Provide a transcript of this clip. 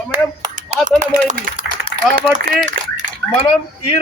సమయం ఆసనమైంది. కాబట్టి మనం ఈ